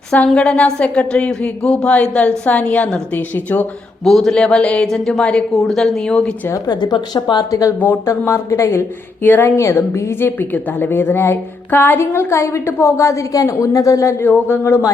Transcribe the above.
സംഘടനാ സെക്രട്ടറി ഭിഖുഭായ് ദൽസാനിയ നിർദ്ദേശിച്ചു. Booth level ഏജന്റുമാരെ കൂടുതൽ നിയോഗിച്ച് പ്രതിപക്ഷ പാർട്ടികൾ വോട്ടർമാർക്കിടയിൽ ഇറങ്ങിയതും ബിജെപിക്ക് തലവേദനയായി. കാര്യങ്ങൾ കൈവിട്ടു പോകാതിരിക്കാൻ ഉന്നതതല യോഗങ്ങളുമായി.